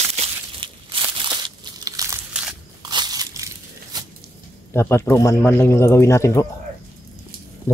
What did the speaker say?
Dapat bro, man-man lang yung gagawin natin bro.